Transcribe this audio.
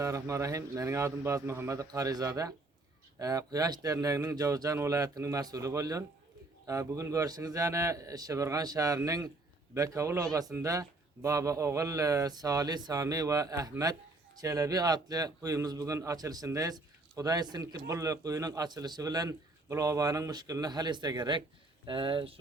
Rahmanirrahim. Mening adım Baz Muhammed Qarizade. Quyosh dernegining Jowzjan viloyatining mas'uli bo'lgan. Bugun ko'rishingiz yana Shibirg'on shahrining Bekavul obasida Baba O'g'il Sali Sami va Ahmad Chalabiy atli quyimiz bugun ochilishindaymiz. Xudo etsin ki, bu quyuning ochilishi bilan bu obaning mushkulini hal etsa kerak.